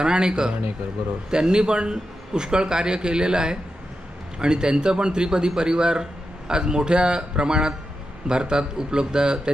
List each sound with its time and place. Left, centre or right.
0.0 s a man's voice: right